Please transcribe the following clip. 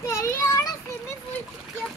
சரியான swimming pool.